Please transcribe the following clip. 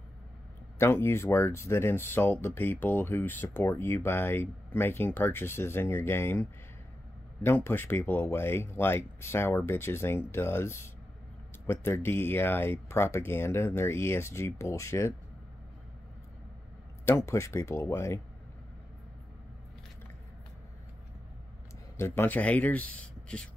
Don't use words that insult the people who support you by making purchases in your game. Don't push people away like Sour Bitches Inc. does with their DEI propaganda and their ESG bullshit. Don't push people away. There's a bunch of haters. Just